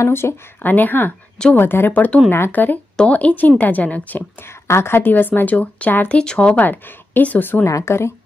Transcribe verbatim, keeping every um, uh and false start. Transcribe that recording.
છે. અને હા, જો વધારે પડતું ના કરે તો એ ચિંતાજનક છે. આખા દિવસમાં જો ચારથી છ વાર એ સુસુ ના કરે.